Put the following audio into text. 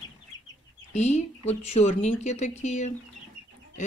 И вот черненькие такие.